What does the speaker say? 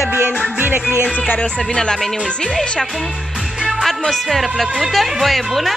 Bine, bine clienții care o să vină la meniul zilei și acum atmosferă plăcută, voie bună.